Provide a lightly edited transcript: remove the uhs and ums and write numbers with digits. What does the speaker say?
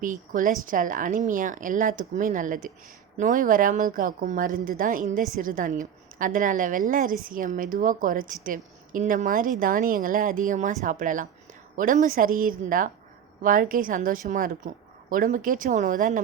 Cholesterol, anaemia எல்லாத்துக்குமே நல்லது. நோய் வராமல் காக்கும் மருந்து தான் இந்த சிறுதானியம். அதனால் வெள்ளை அரிசியை மெதுவாக குறைச்சிட்டு இந்த மாதிரி தானியங்களை அதிகமாக சாப்பிடலாம். உடம்பு சரியிருந்தால் வாழ்க்கை சந்தோஷமாக இருக்கும். உடம்புக்கேற்ற உணவு தான்.